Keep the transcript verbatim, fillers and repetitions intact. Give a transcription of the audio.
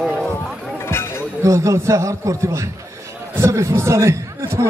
Dole, to je docela hardcore, ty vole. Jsem vyflusaný.